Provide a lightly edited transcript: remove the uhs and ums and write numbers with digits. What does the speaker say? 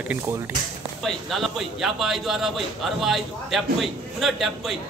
Second quality. 30, 40, 55, 60, 65, 70, 170.